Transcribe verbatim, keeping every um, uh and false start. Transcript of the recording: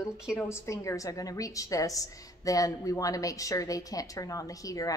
Little kiddo's fingers are gonna reach this, then we wanna make sure they can't turn on the heater.